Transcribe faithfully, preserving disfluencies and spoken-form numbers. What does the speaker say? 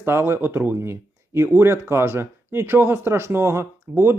Стали отруйні. І уряд каже: нічого страшного, буде.